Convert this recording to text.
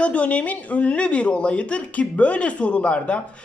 Dönemin ünlü bir olayıdır ki böyle sorularda